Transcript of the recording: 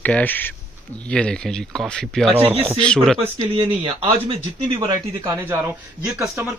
Cash. ये देखें जी, काफी प्यारा और खूबसूरत। पर्पस के लिए नहीं है। आज मैं जितनी भी वैरायटी दिखाने जा रहा हूँ ये कस्टमर।